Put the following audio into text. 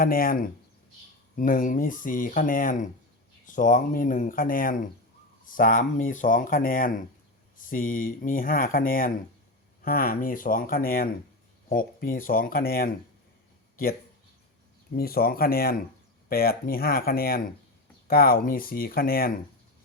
คะแนน 1มี4คะแนน 2มี1คะแนน 3มี2คะแนน 4มี5คะแนน 5มี2คะแนน 6มี2คะแนน 7มี2คะแนน 8มี5คะแนน 9มี4คะแนน